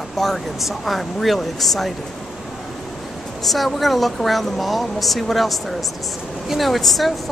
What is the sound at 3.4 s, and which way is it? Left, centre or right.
Speech, centre.